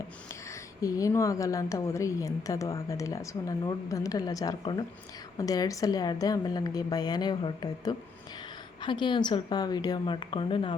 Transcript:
ಏನೂ ಆಗಲ್ಲ ಅಂತ ಹೋದರೆ ಎಂಥದ್ದು ಆಗೋದಿಲ್ಲ. ಸೊ ನಾನು ನೋಡಿ ಬಂದ್ರೆಲ್ಲ ಜಾರ್ಕೊಂಡು ಒಂದೆರಡು ಸಲ ಆಡಿದೆ, ಆಮೇಲೆ ನನಗೆ ಭಯನೇ ಹೊರಟೋಯ್ತು. ಹಾಗೆ ಒಂದು ಸ್ವಲ್ಪ ವೀಡಿಯೋ ಮಾಡಿಕೊಂಡು ನಾವು.